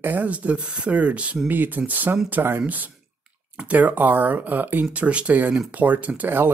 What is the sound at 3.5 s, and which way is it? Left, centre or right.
Speech, centre.